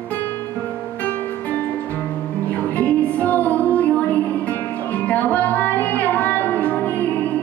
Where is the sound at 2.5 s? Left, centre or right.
Centre.